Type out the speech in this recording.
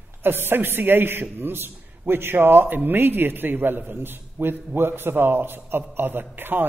Associations which are immediately relevant with works of art of other